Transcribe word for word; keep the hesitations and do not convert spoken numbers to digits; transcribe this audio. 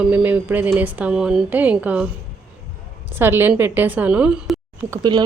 Mummy, మేము ఇప్పుడే తినేస్తాము అంటే ఇంకా సర్లే అని పెట్టేశాను. ఇంకా పిల్లలు.